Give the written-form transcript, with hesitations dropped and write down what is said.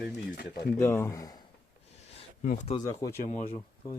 Не вмію читати. Да. Ну, хто захоче, можу.